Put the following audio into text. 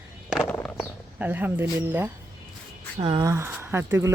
আলহামদুলিল্লাহ। এতগুলো।